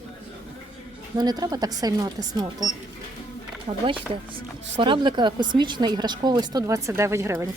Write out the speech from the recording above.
Ну, не треба так сильно тиснути. От бачите, кораблик космічний іграшковий 129 гривень.